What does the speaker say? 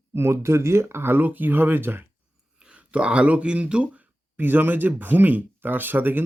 মধ্যে দিয়ে আলো কিভাবে যায়? তো আলো কিন্তু প্রিজমের যে ভূমি তার সাথে কিন্তু।